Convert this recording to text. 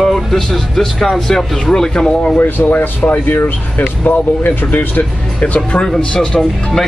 This concept has really come a long ways in the last 5 years as Volvo introduced it. It's a proven system.